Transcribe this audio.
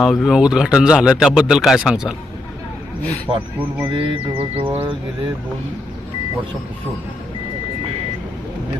उद्घाटन झालं, त्याबद्दल काय सांगचाल? मी पाटकुलमध्ये जवळजवळ गेले 2 वर्षापासून मी.